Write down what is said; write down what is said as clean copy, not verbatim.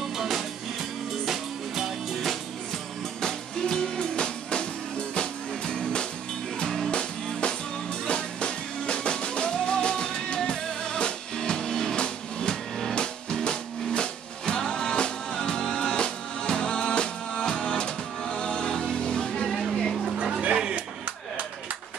Someone like you, someone like you, someone like you. Someone like you, oh yeah. Hey.